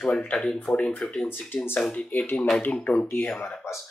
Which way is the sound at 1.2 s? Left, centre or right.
Left.